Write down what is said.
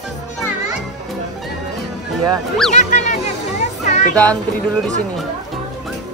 Iya. Kita antri dulu di sini.